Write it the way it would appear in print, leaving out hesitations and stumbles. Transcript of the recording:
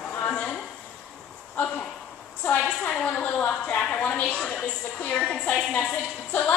Amen. Okay, so I just kind of went a little off track. I want to make sure that this is a clear and concise message. So